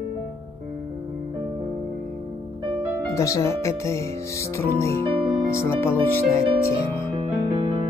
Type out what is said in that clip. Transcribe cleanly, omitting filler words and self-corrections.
Даже этой струны злополучная тема.